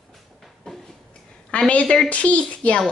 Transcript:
I made their teeth yellow.